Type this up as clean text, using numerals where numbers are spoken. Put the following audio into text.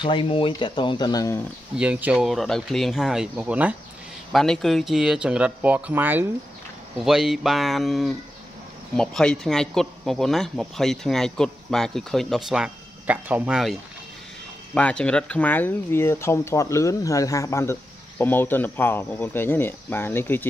ខ្លីមួយតកតងទៅនឹងយើងចូលរដូវភ្លៀងហើយបងប្អូនណា។ បាទ នេះគឺជាចង្រិតពណ៌ខ្មៅវ័យបាន20ថ្ងៃគត់បងប្អូនណា 20ថ្ងៃគត់។ បាទ គឺឃើញដុះស្លាកកាក់ធំហើយ។ បាទ ចង្រិតខ្មៅវាធំធាត់លឿនហើយ លះបានប្រមូលទិន្នផលបងប្អូនឃើញទេនេះ។ បាទ នេះគឺជា